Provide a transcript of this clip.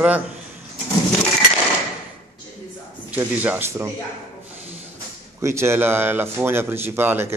C'è il disastro. Qui c'è la fogna principale che